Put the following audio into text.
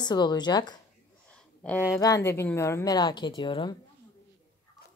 Nasıl olacak? Ben de bilmiyorum, merak ediyorum.